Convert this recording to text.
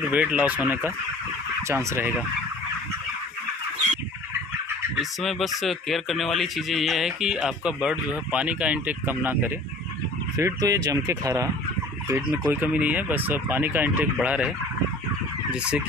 Weight loss होने का chance रहेगा। इस समय बस केयर करने वाली चीज़ें ये है कि आपका बर्ड जो है पानी का इंटेक कम ना करे। फीड तो ये जम के खा रहा, फीड में कोई कमी नहीं है, बस पानी का इंटेक बढ़ा रहे जिससे कि।